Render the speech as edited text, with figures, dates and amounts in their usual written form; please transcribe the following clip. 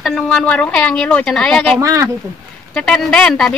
Tenungan warung hayang ngilu cenah aya ge. Mah gitu. Cek tenden tadi.